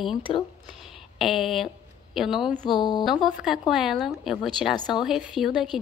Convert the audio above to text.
Dentro. Eu não vou ficar com ela, eu vou tirar só o refil daqui.